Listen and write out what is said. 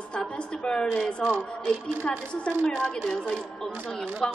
스타 페스티벌에서 에이핑크한테 수상을 하게 되어서 엄청 영광.